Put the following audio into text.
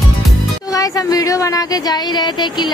तो गाइस हम वीडियो बना के जा ही रहे थे कि।